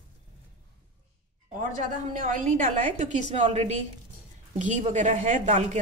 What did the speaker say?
और ज़्यादा हमने ऑयल नहीं डाला है क्योंकि इसमें ऑलरेडी घी वगैरह है दाल के।